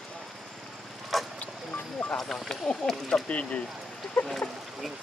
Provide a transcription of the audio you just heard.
ចាប់ទាញគេ។